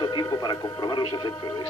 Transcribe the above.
Tiempo para comprobar los efectos de